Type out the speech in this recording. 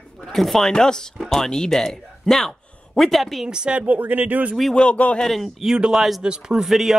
You can find us on eBay. Now, with that being said, what we're going to do is we will go ahead and utilize this proof video.